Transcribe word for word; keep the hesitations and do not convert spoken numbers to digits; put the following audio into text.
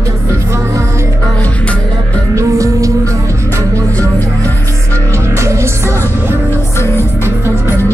Te hace falta, mira ternura, como lloras. Tienes luces, te falta.